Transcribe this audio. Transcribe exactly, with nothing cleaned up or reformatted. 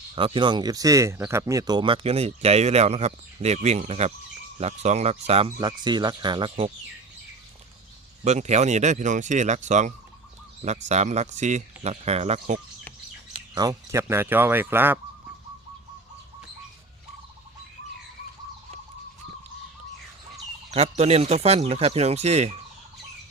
เอาพี่น้อง FC นะครับมีตัวมักอยู่ในใจไว้แล้วนะครับเลขวิ่งนะครับหลักสองหลักสามหลักสี่หลักห้าหลักหก เบิ้งแถวนี้ได้อพี่น้องซี่หลักสอง หลักสามหลักสี่หลักห้าหลักหก เอาแคปหน้าจอไว้ครับ ครับตัวเน้นตัวฟันนะครับพี่น้องซี่